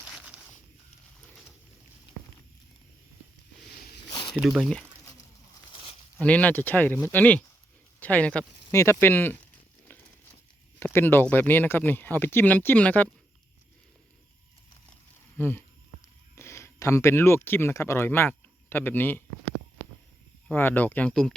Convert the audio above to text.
ให้ดูใบนี้ อันนี้น่าจะใช่หรือไม่อันนี้ ใช่นะครับ นี่ถ้าเป็นดอกแบบนี้นะครับ นี่เอาไปจิ้มน้ำจิ้มนะครับ ทำเป็นลวกจิ้มนะครับ อร่อยมาก ถ้าแบบนี้ ว่าดอกยังตุ